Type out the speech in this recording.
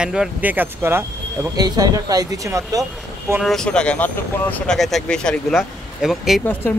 Handwork দিয়ে কাজ করা। এবং এই শাড়িটার প্রাইস দিচ্ছি মাত্র 1500 টাকায়, মাত্র 1500 টাকায় থাকবে এই শাড়িগুলা। এবং এই পাঁচটার।